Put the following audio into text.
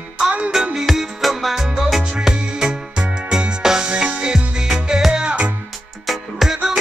Underneath the mango tree, bees buzzing in the air. Rhythm.